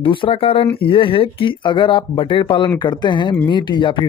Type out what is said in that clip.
दूसरा कारण ये है कि अगर आप बटेर पालन करते हैं मीट या फिर